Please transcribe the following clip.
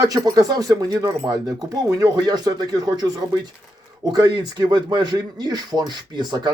Наче показався мені нормальний. Купив у нього, я ж все-таки хочу зробити український ведмежий ніж фон Шпіса.